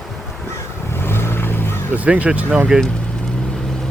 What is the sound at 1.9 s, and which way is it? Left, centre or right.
Speech, right.